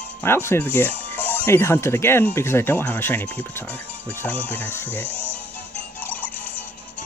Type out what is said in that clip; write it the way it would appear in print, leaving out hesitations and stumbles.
I also need to hunt it again because I don't have a shiny Pupitar, which that would be nice to get.